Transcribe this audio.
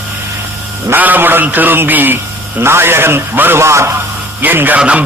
நலமுடன் திரும்பி நாயகன் வருவார் என்கிற.